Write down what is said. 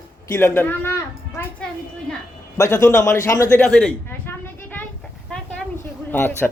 কি লেনদেন? না না, বাইচা আমি তুই না। বাইচা তো না, মানে সামনে যেটা আছে এটাই। হ্যাঁ, সামনে যেটাই থাকে আমি সেগুলো। আচ্ছা।